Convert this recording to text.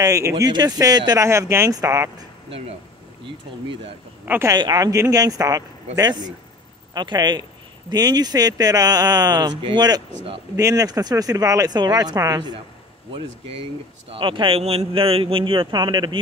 Hey, if you just said that I have gang stalked. No, no, no. You told me that. Okay, I'm getting gang stalked. What's that mean? Okay. Then you said that then there's conspiracy to violate civil rights crimes. What does gang stalk mean? Okay, when you're a prominent abuser.